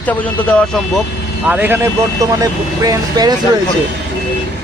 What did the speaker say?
পর্যন্ত দেওয়া সম্ভব। আর এখানে বর্তমানে প্যারেন্টস রয়েছে।